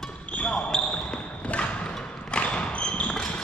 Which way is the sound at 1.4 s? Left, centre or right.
Left.